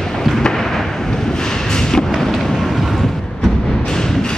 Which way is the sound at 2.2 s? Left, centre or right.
Centre.